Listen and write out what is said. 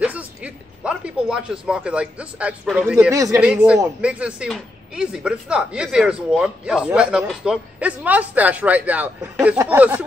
A lot of people watch this market like this expert over here Even the beer's getting warm. Makes it seem easy, but it's not. Your beer's warm. You're sweating up a storm. His mustache right now is full of sweat.